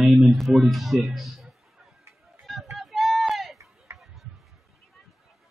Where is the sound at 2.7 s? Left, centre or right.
Centre.